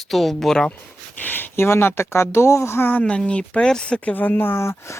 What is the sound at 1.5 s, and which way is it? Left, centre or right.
Speech, left.